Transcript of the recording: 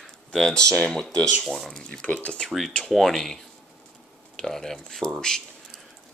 Then same with this one. You put the 320.m first.